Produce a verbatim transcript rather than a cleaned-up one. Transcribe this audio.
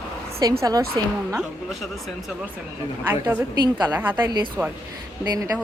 Same salwar, same ওড়না। সবগুলোর সাথে সেম সালোয়ার, সেম। আর এটা হবে পিঙ্ক কালার, হাতায় লেস ওয়ার্ক। দেন এটা।